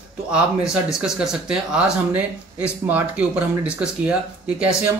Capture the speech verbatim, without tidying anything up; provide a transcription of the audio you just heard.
तो आप मेरे साथ डिस्कस कर सकते हैं। आज हमने इस पार्ट के ऊपर हमने डिस्कस किया कि कैसे हम।